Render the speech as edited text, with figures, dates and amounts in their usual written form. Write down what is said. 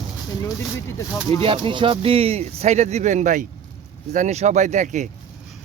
নদীর ভিত্তিতে সব। এটি আপনি সব সাইডে দিবেন ভাই, জানি সবাই দেখে।